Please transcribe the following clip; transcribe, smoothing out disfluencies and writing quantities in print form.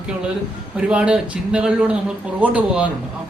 ഒക്കെയുള്ളൊരു ഒരുപാട് ചിന്തകളിലൂടെ നമ്മൾ പുറകോട്ട് പോകാറുണ്ട്.